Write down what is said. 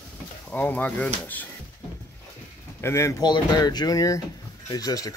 Oh my goodness. And then Polar Bear Jr. is just a